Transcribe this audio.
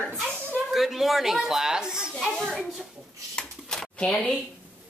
Good morning, class. Candy?